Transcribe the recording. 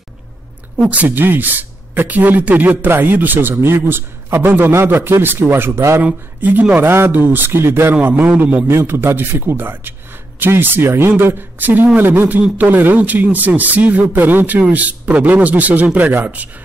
O que se diz é que ele teria traído seus amigos, abandonado aqueles que o ajudaram, ignorado os que lhe deram a mão no momento da dificuldade. Diz-se ainda que seria um elemento intolerante e insensível perante os problemas dos seus empregados.